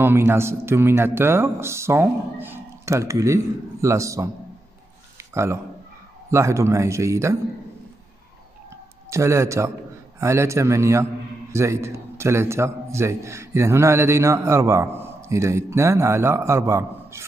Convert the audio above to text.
Dénominateur sans calculer la somme. Alors لاحظوا معي جيدا، 3 على 8 زائد 3 زائد، إذا هنا لدينا 4، إذا 2 على 4.